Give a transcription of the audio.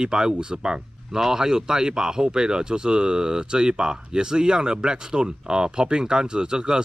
150磅。然后还有带一把后背的，就是这一把，也是一样的 Blackstone 啊，Popping 杆子，这个。